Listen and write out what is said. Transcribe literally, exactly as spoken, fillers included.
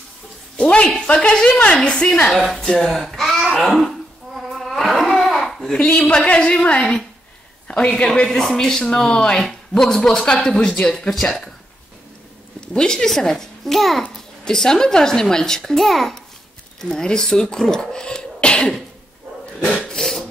Ой, покажи маме сына. Клим, покажи маме. Ой, какой ты смешной. Бокс-босс, как ты будешь делать в перчатках? Будешь рисовать? Да. Ты самый важный мальчик? Да. Нарисуй круг.